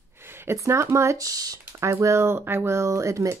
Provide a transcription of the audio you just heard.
It's not much, I will admit.